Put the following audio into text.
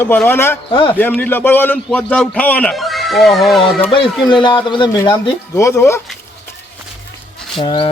ભરવાના. હા. 2 મિનિટ લબડવાનું ને 5,000 ઉઠાવવાના. ઓહો, જબર સ્કીમ લઈને આવ્યા તમે તો મેળામથી. જો જો. હા.